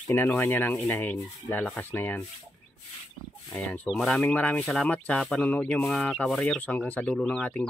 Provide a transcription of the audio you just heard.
Inanuhan niya ng inahin, lalakas na yan. Ayan, so maraming maraming salamat sa panonood nyo mga ka-warriors hanggang sa dulo ng ating